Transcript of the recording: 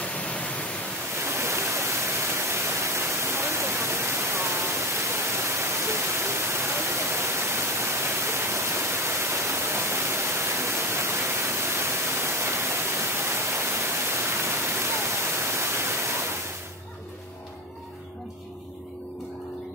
(no speech)